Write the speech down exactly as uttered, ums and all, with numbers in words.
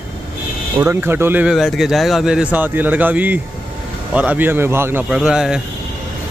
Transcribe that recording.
उड़न खटोले में बैठ के जाएगा मेरे साथ ये लड़का भी, और अभी हमें भागना पड़ रहा है।